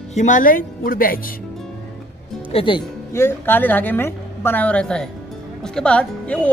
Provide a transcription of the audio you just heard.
Himalayan would batch कहते हैं, ये काले धागे में बनाया हुआ रहता है। उसके बाद ये।